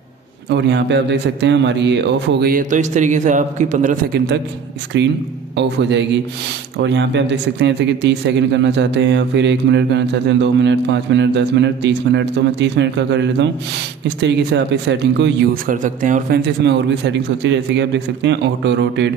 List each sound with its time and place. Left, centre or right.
0.5 s speech: right
4.9 s speech: right
16.6 s speech: right